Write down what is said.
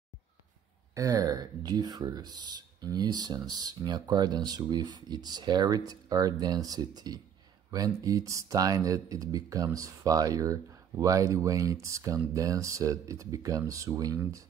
Air differs in essence in accordance with its rarity or density. When it's thinned, it becomes fire, while when it's condensed, it becomes wind.